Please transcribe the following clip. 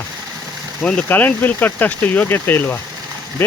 ಒಂದು current bill ಕಟ್ಟಷ್ಟು ಯೋಗ್ಯತೆ ಇಲ್ವಾ?